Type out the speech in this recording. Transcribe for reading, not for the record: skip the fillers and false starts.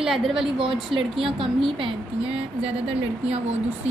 Leather वाली watch लड़कियां कम ही पहनती हैं, ज़्यादातर लड़कियां वो दूसरी।